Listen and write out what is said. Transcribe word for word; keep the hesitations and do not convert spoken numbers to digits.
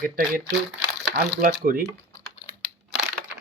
প্যাকেটটাকে একটু আনপ্লাগ করি।